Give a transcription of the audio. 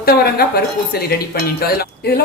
கொத்தவரங்காய் பருப்பு உசிலி ரெடி பண்ணிட்டோம். இதில்.